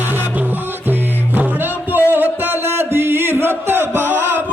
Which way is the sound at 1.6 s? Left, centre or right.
Right.